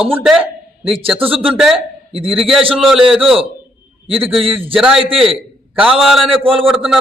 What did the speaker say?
దమ్ముంటే, నీకు చిత్తశుద్ధి ఉంటే ఇది ఇరిగేషన్లో లేదు, ఇది జిరాయితీ కావాలనే కూలగొడుతున్నారు.